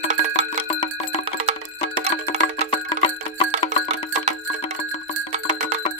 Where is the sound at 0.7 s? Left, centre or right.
Left.